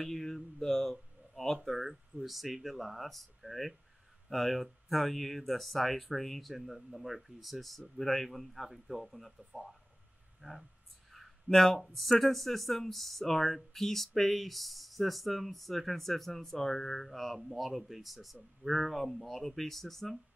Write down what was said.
You the author who saved it last, okay? It'll tell you the size range and the number of pieces without even having to open up the file. Okay? Now, certain systems are piece-based systems, certain systems are model-based systems. We're a model-based system.